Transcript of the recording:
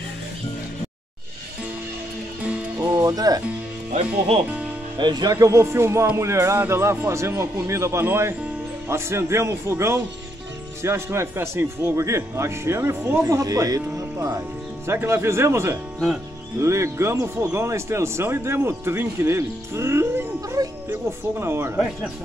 Ô André. Aí, povão, é já que eu vou filmar a mulherada lá fazendo uma comida pra nós. Acendemos o fogão. Você acha que vai ficar sem fogo aqui? Achamos fogo, rapaz. Jeito, rapaz. Sabe o que nós fizemos, Zé? Ligamos o fogão na extensão e demos um trinque nele. Pegou fogo na hora. Qual é a extensão?